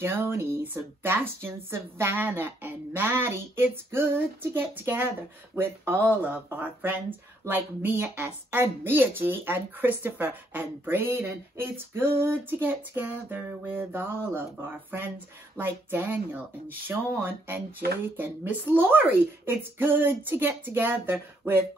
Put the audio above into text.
Joni, Sebastian, Savannah, and Maddie. It's good to get together with all of our friends like Mia S. and Mia G. and Christopher and Braden. It's good to get together with all of our friends like Daniel and Sean and Jake and Miss Lori. It's good to get together with